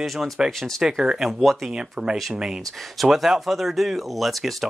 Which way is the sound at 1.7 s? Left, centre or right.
Centre.